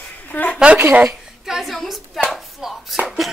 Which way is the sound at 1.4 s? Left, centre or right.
Centre.